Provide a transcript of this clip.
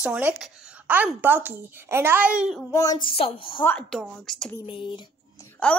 Sonic. I'm Bucky, and I want some hot dogs to be made.